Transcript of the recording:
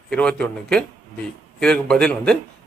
21க்கு B. இதற்கு பதில் வந்து